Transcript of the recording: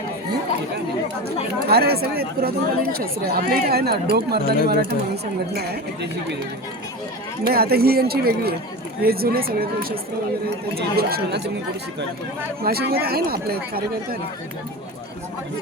अरे, सगळे पुरातनकालीन शस्त्र आहे. आपल्या इथे आहे ना, डोक मर्दानी मराठा म्हणून संघटना आहे. नाही, आता ही यांची वेगळी आहे. हे जुने सगळे शस्त्र वगैरे त्यांचं. नाशिकमध्ये आहे ना, आपल्या एक कार्यकर्ता आहे ना.